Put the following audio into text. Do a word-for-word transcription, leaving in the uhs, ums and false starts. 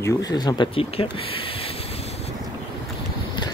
C'est sympathique.